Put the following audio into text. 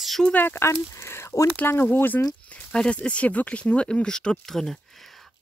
Schuhwerk an und lange Hosen, weil das ist hier wirklich nur im Gestrüpp drinne.